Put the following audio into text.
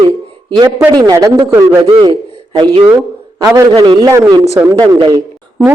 எப்படி நடந்து கொள்வது? ஐயோ, அவர்கள் எல்லாம் என் சொந்தங்கள்.